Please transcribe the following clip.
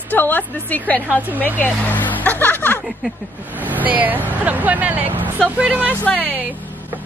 Told us the secret how to make it. There. ขนมถ้วยแม่เล็ก So pretty much like.